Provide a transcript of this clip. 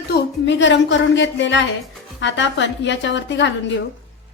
तूप मी गरम करून घेतलेलं आहे. आता आपण याच्यावरती घालून घेऊ.